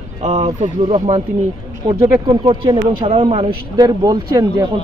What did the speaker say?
ফজলুর রহমান তিনি পর্যবেক্ষণ করছেন এবং সাধারণ মানুষদের বলছেন যে এখন।